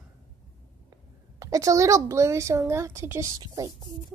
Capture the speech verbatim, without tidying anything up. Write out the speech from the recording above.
It's a little blurry, so I'm gonna have to just like.